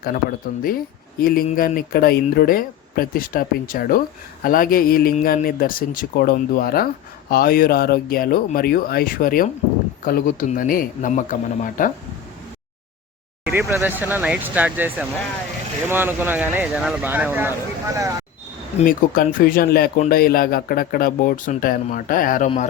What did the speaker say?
కనపడుతుంది. ఈ లింగాన్ని ఇక్కడ ఇంద్రుడే ప్రతిష్టాపించాడు. అలాగే ఈ లింగాన్ని దర్శించుకోవడం ద్వారా ఆయురారోగ్యాలు మరియు ఐశ్వర్యం కలుగుతుందని నమ్మకం అన్నమాట. గిరి ప్రదర్శన నైట్ స్టార్ట్ చేసాము. ఏమో అనుకున్నా కానీ జనాలు బాగానే ఉన్నారు. మీకు కన్ఫ్యూజన్ లేకుండా ఇలాగ అక్కడక్కడ బోర్డ్స్ ఉంటాయన్నమాట, యారో మార్క్.